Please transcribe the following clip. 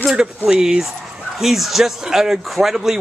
Eager to please. He's just an incredibly